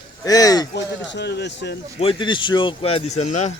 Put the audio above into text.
এই 3500 কয়া দিছেন না?